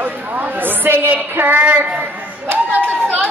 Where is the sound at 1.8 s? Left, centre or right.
Right.